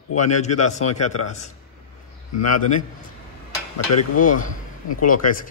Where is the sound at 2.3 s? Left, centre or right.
Left.